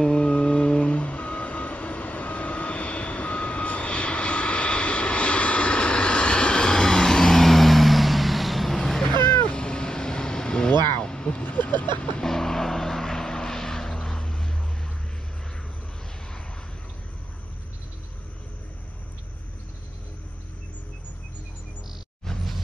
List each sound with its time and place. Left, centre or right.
0.1 s vehicle: left; by 9.1 s centre
9.5 s vehicle: left
11.4 s vehicle: left
12.3 s vehicle: centre